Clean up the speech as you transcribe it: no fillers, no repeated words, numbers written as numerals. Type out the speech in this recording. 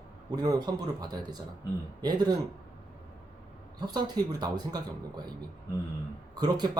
우리는 환불을 받아야 되잖아. 얘네들은 협상 테이블에 나올 생각이 없는 거야, 이미. 그렇게.